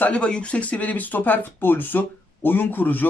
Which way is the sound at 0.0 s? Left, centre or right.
Centre.